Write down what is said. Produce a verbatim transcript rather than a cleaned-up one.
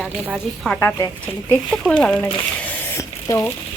লাগে বাজি ফাটাতে, অ্যাকচুয়ালি দেখতে খুবই ভালো লাগে। তো।